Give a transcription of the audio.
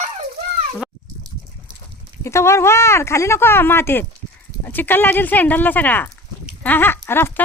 इथं वर वर, खाली नको मातीत, चिखल लागेल सँडलला सगळा. हा हा रस्ता.